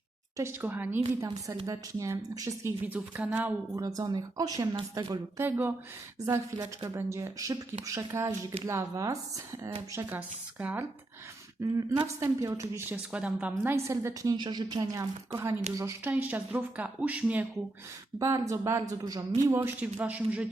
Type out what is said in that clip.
Cześć kochani, witam serdecznie wszystkich widzów kanału urodzonych 18 lutego. Za chwileczkę będzie szybki przekazik dla Was, przekaz z kart. Na wstępie oczywiście składam Wam najserdeczniejsze życzenia. Kochani, dużo szczęścia, zdrówka, uśmiechu, bardzo, bardzo dużo miłości w Waszym życiu.